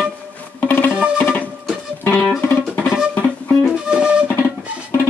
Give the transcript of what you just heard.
(no speech)